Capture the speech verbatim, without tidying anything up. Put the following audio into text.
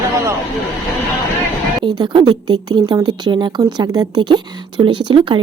এই দেখো, দেখতে দেখতে কিন্তু আমাদের ট্রেন এখন চাকদার থেকে চলে এসেছিলো। কালী।